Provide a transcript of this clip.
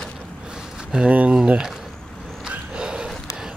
And